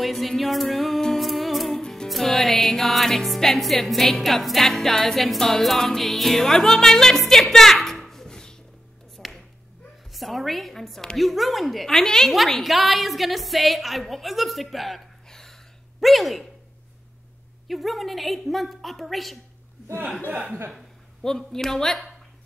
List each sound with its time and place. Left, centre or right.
0.0 s music: centre
1.0 s humming: centre
1.8 s music: centre
2.0 s music: centre
3.1 s speech: centre
9.1 s finger snapping: centre
10.1 s a sound: centre
11.1 s a woman's voice: centre
12.6 s a woman's voice: centre
15.2 s a sound: centre
16.0 s speech: centre
17.6 s a woman's voice: centre
20.2 s chuckle: right
21.2 s speech: centre